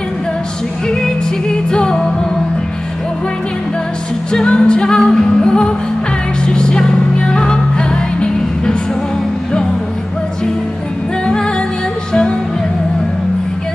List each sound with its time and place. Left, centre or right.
0.8 s music: centre
4.3 s music: centre